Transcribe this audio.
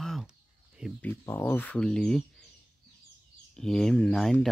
Wow, heavy powerfully M9.